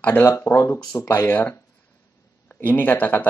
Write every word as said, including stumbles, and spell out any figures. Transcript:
adalah produk supplier. Ini kata-kata.